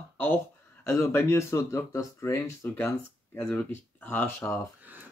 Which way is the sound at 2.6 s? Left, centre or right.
Left.